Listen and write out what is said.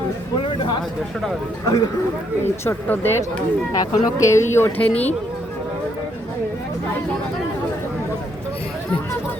ছোট্টদের এখনো কেউই ওঠেনি।